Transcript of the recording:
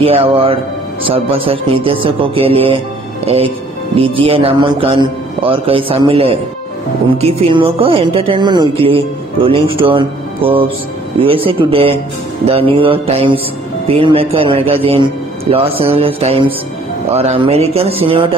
Award, सर्वश्रेष्ठ निर्देशकों के लिए एक DGA नामांकन और कई शामिल है। उनकी फिल्मों को Entertainment Weekly, Rolling Stone, Forbes, USA Today, the New York Times, Film Maker Magazine, Los Angeles Times और अमेरिकन।